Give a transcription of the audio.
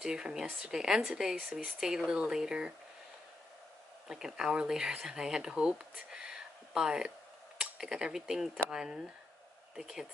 Do from yesterday and today, so we stayed a little later, like an hour later than I had hoped, but I got everything done. The kids